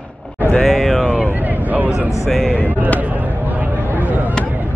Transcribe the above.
Damn, that was insane.